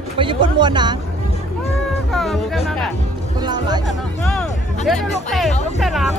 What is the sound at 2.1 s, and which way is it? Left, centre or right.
Speech, centre.